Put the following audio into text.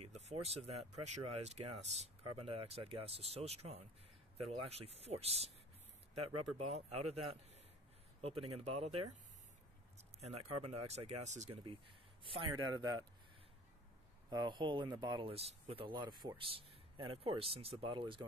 The force of that pressurized gas, carbon dioxide gas, is so strong that it will actually force that rubber ball out of that opening in the bottle there, and that carbon dioxide gas is going to be fired out of that hole in the bottle is with a lot of force. And of course, since the bottle is going